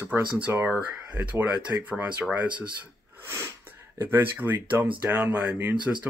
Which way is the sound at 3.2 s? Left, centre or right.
Right.